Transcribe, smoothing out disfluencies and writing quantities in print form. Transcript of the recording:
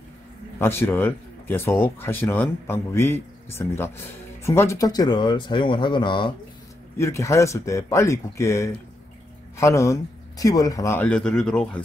낚시를 계속 하시는 방법이 있습니다. 순간접착제를 사용을 하거나 이렇게 하였을 때 빨리 굳게 하는 팁을 하나 알려드리도록 하겠습니다.